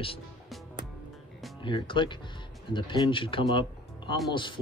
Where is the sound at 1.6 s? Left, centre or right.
Centre.